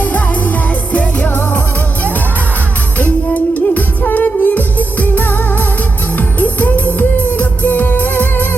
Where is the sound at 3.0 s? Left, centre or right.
Left.